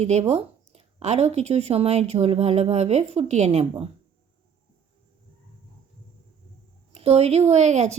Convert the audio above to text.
দেব। আরও কিছু সময় ঝোল ভালোভাবে ফুটিয়ে নেব। তৈরি হয়ে গেছে।